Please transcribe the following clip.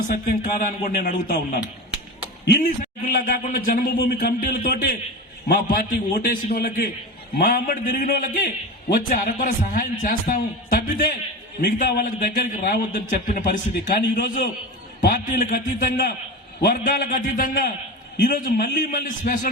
సత్యం కాదా అని కూడా నేను అడుగుతా ఉన్నాను. ఇన్ని సైకిల్లా కాకుండా జన్మభూమి కమిటీలతోటి మా పార్టీకి ఓటేసిన వాళ్ళకి, మా అమ్మడి తిరిగిన వాళ్ళకి వచ్చే అరకొర సహాయం చేస్తాము తప్పితే మిగతా వాళ్ళకి దగ్గరికి రావద్దని చెప్పిన పరిస్థితి. కానీ ఈరోజు పార్టీలకు అతీతంగా, వర్గాలకు అతీతంగా ఈరోజు మళ్ళీ మళ్ళీ స్పెషల్.